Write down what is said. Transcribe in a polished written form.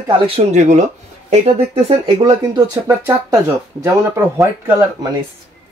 Collection যেগুলো এটা দেখতেছেন, এগুলো কিন্তু হচ্ছে আপনার চারটা জগ, যেমন আপনার হোয়াইট কালার মানে।